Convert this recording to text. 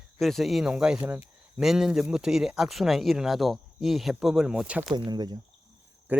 그래서 이 농가에서는 몇 년 전부터 이래 악순환이 일어나도 이 해법을 못 찾고 있는 거죠.